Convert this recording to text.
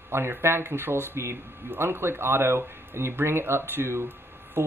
On your fan control speed, you unclick auto and you bring it up to 4.